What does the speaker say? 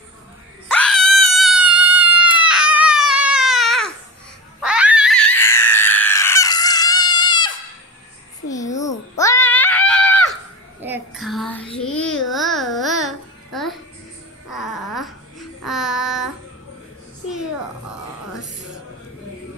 You.